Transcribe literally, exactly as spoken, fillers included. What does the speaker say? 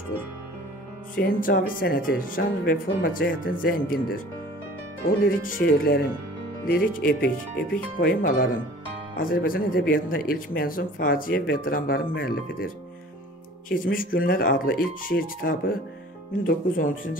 Hüseyn Cavid sənəti janr və forma cəhətdən zəngindir. O, lirik şeirlərin, lirik epik, epik poemaların, Azərbaycan ədəbiyyatında ilk mənzum faciə və dramların müəllifidir. Keçmiş Günlər adlı ilk şeir kitabı min doqquz yüz on üçüncü.